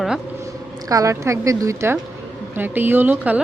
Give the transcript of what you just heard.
Colour থাকবে দুইটা, একটা ইয়েলো কালার।